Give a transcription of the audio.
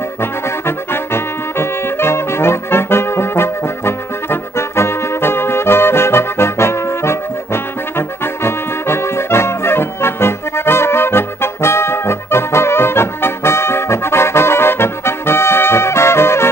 (no speech)